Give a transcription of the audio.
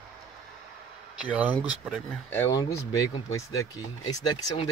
Que é Angus Premium. É o Angus Bacon, pô, esse daqui. Esse daqui são um.